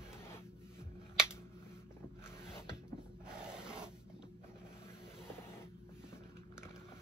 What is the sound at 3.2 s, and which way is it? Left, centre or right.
Rub, centre.